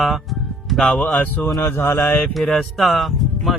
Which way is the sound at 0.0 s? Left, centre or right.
Centre.